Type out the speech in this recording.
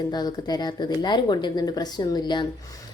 എന്താ അതൊക്കെ തരാത്തത്, എല്ലാവരും കൊണ്ടുവരുന്നുണ്ട്, പ്രശ്നമൊന്നുമില്ല.